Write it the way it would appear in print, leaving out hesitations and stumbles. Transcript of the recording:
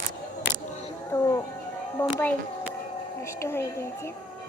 তো বোম্বাই নষ্ট হয়ে গিয়েছে।